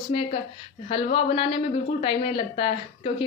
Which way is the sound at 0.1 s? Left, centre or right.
Left.